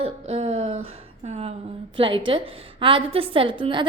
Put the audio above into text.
Flight ആദ്യത്തെ സ്ഥലത്ത് നിന്ന്.